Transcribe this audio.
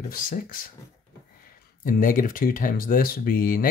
6. And negative 2 times this would be